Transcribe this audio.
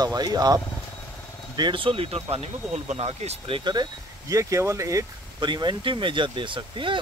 दवाई आप 150 लीटर पानी में घोल बना के स्प्रे करें। ये केवल एक प्रिवेंटिव मेजर दे सकती है।